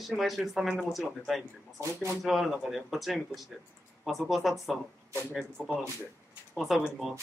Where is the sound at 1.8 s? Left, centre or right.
Right.